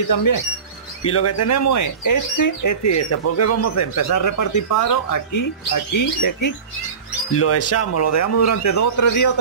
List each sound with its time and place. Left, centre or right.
0.1 s speech: left
1.0 s speech: left
7.3 s speech: left